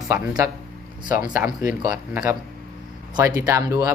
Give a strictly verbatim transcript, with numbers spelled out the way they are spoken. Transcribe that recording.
ฝันสักสองสามคืนก่อนนะครับ คอยติดตามดูครับ